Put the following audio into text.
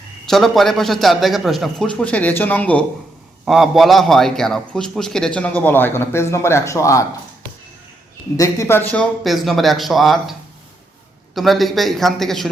চলো পরের প্রশ্ন, 4 দাগের প্রশ্ন, ফুসফুসের রেচনাঙ্গ বলা হয় কেন? ফুসফুসকে রেচনাঙ্গ বলা হয় কেন? পেজ নম্বর 108 দেখতে পারছো, পেজ নম্বর 108। তোমরা লিখবে এখান থেকে শুরু।